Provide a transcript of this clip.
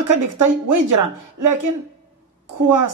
Ka dhigtay way jiraan, laakiin kuwaas.